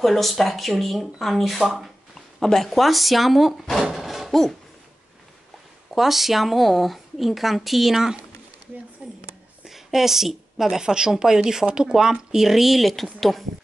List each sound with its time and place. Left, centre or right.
0.0 s speech: centre
2.1 s speech: centre
4.0 s a sound: centre
5.9 s speech: centre
9.0 s a sound: right
9.7 s a woman's voice: centre